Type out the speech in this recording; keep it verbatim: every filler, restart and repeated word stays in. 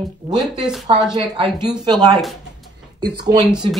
With this project, I do feel like it's going to be